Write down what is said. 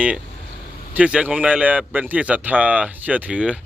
ชื่อเสียงของนายแลเป็นที่ศรัทธาเชื่อถือ